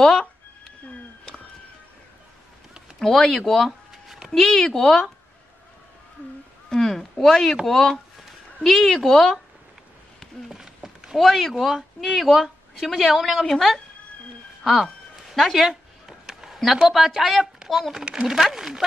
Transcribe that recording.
我一个，你一个，我一个，你一个，我一个，你一个，行不行？我们两个平分。好，那行，那我把家业往屋里搬。